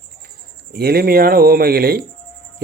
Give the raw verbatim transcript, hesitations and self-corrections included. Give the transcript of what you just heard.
எளிமையான உவமைகளை.